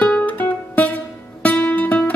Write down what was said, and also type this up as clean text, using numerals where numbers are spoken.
(no speech)